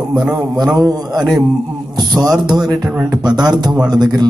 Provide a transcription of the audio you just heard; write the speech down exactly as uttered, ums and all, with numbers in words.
మనం మనం అనే స్వార్థం అనేటటువంటి పదార్థం వాళ్ళ దగ్గర.